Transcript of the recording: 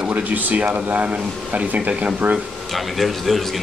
What did you see out of them, and how do you think they can improve? I mean, they're just getting